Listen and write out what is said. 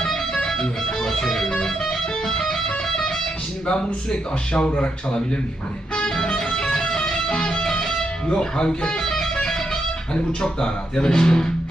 Evet, parça veriyorum. Şimdi ben bunu sürekli aşağı vurarak çalabilir miyim? Hani yok, halbuki hani bu çok daha rahat ya da işte.